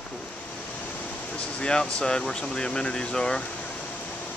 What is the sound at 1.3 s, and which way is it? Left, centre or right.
Speech, left.